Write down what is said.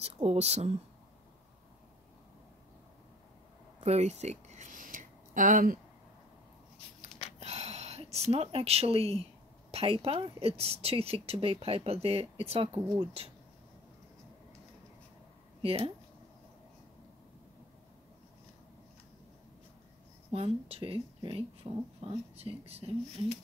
It's awesome. Very thick. It's not actually paper. It's too thick to be paper there. It's like wood. Yeah. 1, 2, 3, 4, 5, 6, 7, 8.